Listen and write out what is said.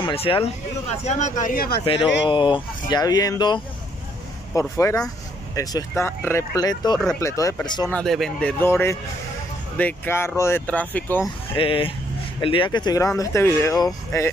Comercial, pero ya viendo por fuera, eso está repleto, repleto de personas, de vendedores, de carros, de tráfico. El día que estoy grabando este video.